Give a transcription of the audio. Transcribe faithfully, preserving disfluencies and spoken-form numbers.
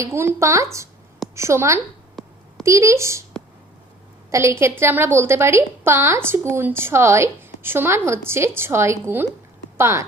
গুণ পাঁচ সমান তিরিশ। তাহলে এক্ষেত্রে আমরা বলতে পারি পাঁচ গুণ ছয় সমান হচ্ছে ছয় গুণ পাঁচ।